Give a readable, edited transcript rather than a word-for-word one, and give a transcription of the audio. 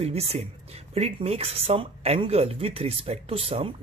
Will be same, but it makes some angle with respect to some